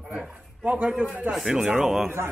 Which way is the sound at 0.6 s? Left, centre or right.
Right.